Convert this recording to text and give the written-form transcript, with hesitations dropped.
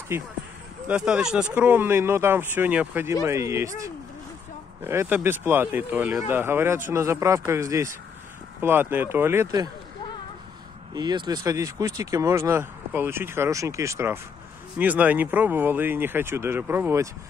Достаточно скромный, но там все необходимое есть. Это бесплатный туалет, да. Говорят, что на заправках здесь платные туалеты. И если сходить в кустики, можно получить хорошенький штраф. Не знаю, не пробовал и не хочу даже пробовать.